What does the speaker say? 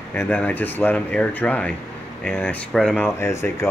And then I just let them air dry, and I spread them out as they go.